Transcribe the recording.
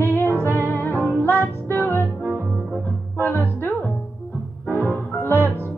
Hands and let's do it. Well, let's do it. Let's.